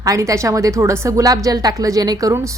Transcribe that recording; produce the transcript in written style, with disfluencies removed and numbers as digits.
आणि त्याच्यामध्ये थोडंसं गुलाबजल टाकलं, जेणेकरून.